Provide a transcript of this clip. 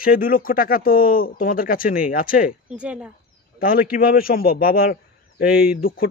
সেই 2 লক্ষ টাকা তো তোমাদের কাছে নেই, আছে? যে না। তাহলে কিভাবে সম্ভব বাবার এই দুঃখ?